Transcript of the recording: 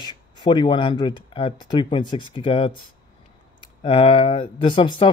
4100 at 3.6 gigahertz. There's some stuff.